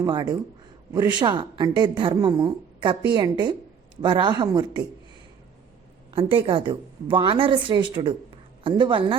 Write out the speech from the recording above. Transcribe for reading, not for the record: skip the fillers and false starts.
వాడు, వృష అంటే ధర్మము, కపి అంటే వరాహమూర్తి. అంతేకాదు వానర శ్రేష్ఠుడు. అందువలన